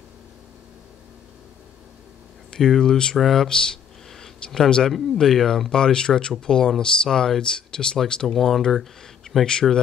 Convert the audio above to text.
A few loose wraps. Sometimes the BodyStretch will pull on the sides. It just likes to wander. Just make sure